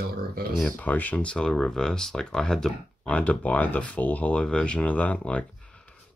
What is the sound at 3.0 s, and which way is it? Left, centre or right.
Speech, left.